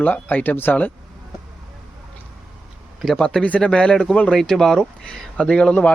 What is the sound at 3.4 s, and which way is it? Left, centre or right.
Speech, left.